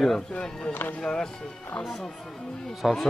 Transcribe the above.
Samsun.